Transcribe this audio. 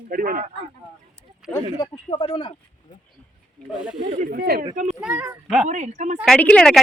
കടിക്കില്ലടാ.